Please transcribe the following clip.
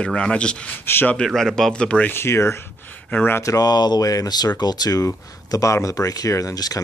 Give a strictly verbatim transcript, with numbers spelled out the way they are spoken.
Around. I just shoved it right above the brake here and wrapped it all the way in a circle to the bottom of the brake here, and then just kind